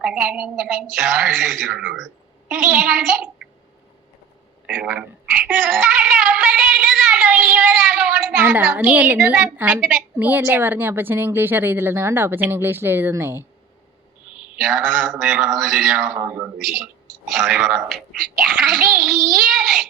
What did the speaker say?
എന്റെ പെൻസിൽ. ഞാൻ എഴുതി വെച്ചിട്ടുണ്ട് ഇവിടെ. എന്ത് ചെയ്യാൻ കാണിച്ചേ? ഇവൻ അപ്പന്റെ എഴുതുന്നതാണോ ഇവനാണോ? വേണ്ട, നീയല്ലേ പറഞ്ഞ അപ്പച്ചന് ഇംഗ്ലീഷ് അറിയത്തില്ലെന്ന്? കണ്ടോ, അപ്പച്ചൻ ഇംഗ്ലീഷിൽ എഴുതുന്നേ. ഞാനത് നീ പറഞ്ഞത് ശരിയാണോ നോക്കിക്കൊണ്ടിരിക്കുന്നു. ആ, നീ പറ. അതെ, ഈ.